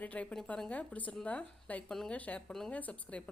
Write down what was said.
Try பண்ணி பாருங்கள். பிடிச்சிருந்தா லைக் பண்ணுங்கள், ஷேர் பண்ணுங்கள், சப்ஸ்கிரைப்.